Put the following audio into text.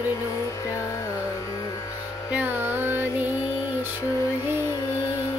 প্রাণ প্রাণেশ হে।